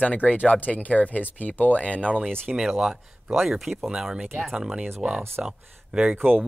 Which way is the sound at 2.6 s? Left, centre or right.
Centre.